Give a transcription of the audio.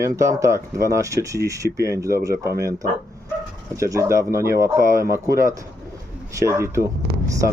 Pamiętam? Tak, 12,35, dobrze pamiętam. Chociaż i dawno nie łapałem akurat. Siedzi tu.